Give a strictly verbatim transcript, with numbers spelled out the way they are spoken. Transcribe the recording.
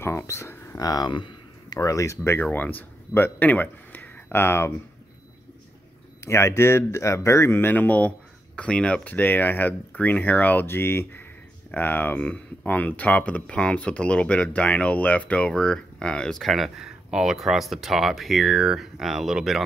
Pumps, um, or at least bigger ones. But anyway, um, yeah, I did a very minimal cleanup today. I had green hair algae um, on the top of the pumps with a little bit of dino left over. Uh, it was kind of all across the top here, uh, a little bit on